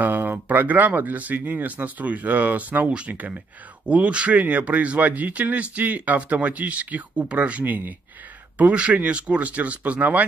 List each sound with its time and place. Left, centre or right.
0.0 s speech: right